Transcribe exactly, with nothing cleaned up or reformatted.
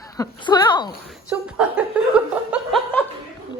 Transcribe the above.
소영! 소파.